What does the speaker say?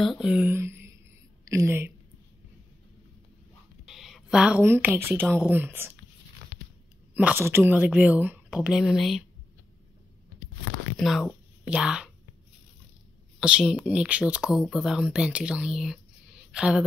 Nee. Waarom kijkt u dan rond? Mag toch doen wat ik wil? Problemen mee? Nou, ja. Als u niks wilt kopen, waarom bent u dan hier? Ga even.